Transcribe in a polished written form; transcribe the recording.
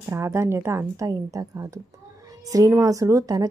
ప్రాధాన్యత అంతా ఇంతా కాదు. శ్రీనివాసుడు తన